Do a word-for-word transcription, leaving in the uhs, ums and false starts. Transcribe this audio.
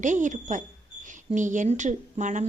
இருப்பாய். நீ என்று மனம்.